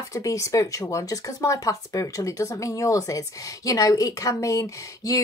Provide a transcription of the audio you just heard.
To be a spiritual one. Just because my path's spiritual, it doesn't mean yours is. You know, it can mean you.